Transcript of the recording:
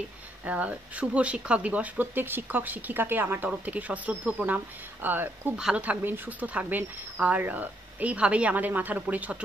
শুভ শিক্ষক দিবস। প্রত্যেক শিক্ষক শিক্ষিকাকে আমার তরফ থেকে সশ্রদ্ধ প্রণাম। খুব ভালো থাকবেন, সুস্থ থাকবেন, আর এইভাবেই আমাদের মাথার উপরে ছত্র।